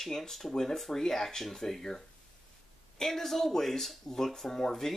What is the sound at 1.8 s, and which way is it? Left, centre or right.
Speech, left.